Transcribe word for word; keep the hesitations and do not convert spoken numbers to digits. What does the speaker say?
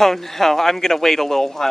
Oh no, I'm gonna wait a little while.